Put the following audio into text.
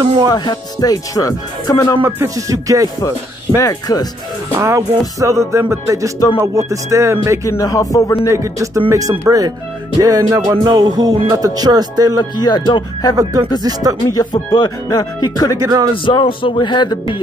More I have to stay true. Coming on my pictures, you gay fuck. Mad cuss. I won't sell to them, but they just throw my wolf instead, making it hard for a nigga just to make some bread. Yeah, now I know who not to trust. They lucky I don't have a gun, cause he stuck me up for bud. Now, he couldn't get it on his own, so it had to be.